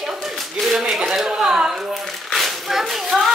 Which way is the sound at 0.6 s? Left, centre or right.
Centre.